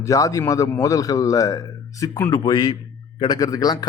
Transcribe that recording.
ஜாதி மத மோதல்களில் சிக்குண்டு போய் கிடக்கிறதுக்கெல்லாம்.